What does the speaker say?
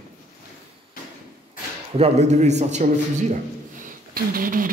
Regarde, là, il devait sortir le fusil, là.